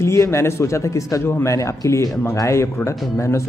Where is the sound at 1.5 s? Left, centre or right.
Left.